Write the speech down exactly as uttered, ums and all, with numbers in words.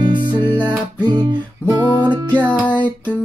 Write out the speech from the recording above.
Sa labi mo na kahit.